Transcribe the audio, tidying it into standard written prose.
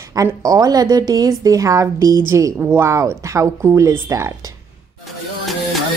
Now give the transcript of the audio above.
And all other days they have DJ. Wow, how cool is that?